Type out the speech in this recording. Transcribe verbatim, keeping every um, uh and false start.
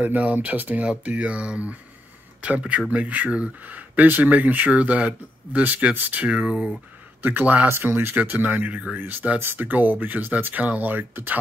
Right now I'm testing out the um, temperature, making sure, basically making sure that this gets to, the glass can at least get to ninety degrees. That's the goal, because that's kind of like the top.